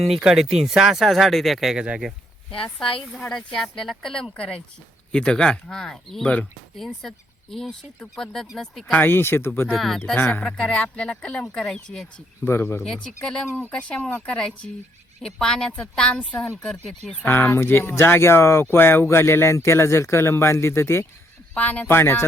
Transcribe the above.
इकडे तीन, सहा सहा झाड आहेत एका एका जागेवर. ह्या साई झाडाची आपल्याला कलम करायची. इथं का? हा. बरं. इंशितू पद्धत नसती का? हा, इंशेतू पद्धत मध्ये. तशा प्रकारे आपल्याला कलम करायची याची. बरोबर बरोबर याची कलम कशामुळे करायची? हे पाण्याचं ताण सहन करते हे सहा म्हणजे असल्यामुळं. जाग्या कोया उगालेल्या आणि त्याला जर कलम बांधली तर ते पाण्याचा. पाण्याचा.